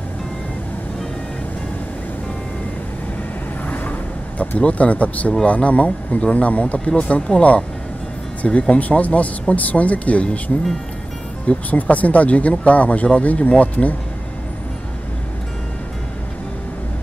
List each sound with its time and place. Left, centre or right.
3.6 s vehicle: left
4.6 s speech: left
6.9 s speech: centre
11.4 s speech: left